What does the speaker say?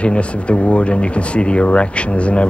Of the wood, and you can see the erections and everything.